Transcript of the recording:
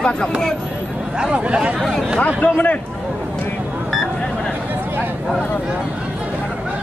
Last 2 minutes.